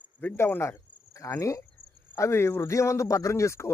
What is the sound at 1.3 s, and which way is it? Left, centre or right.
Speech, left.